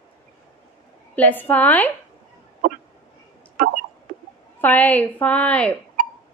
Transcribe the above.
Plus 5, 5, 5.